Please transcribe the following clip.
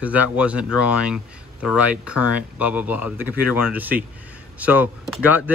Because that wasn't drawing the right current, blah, blah, blah, that the computer wanted to see. So got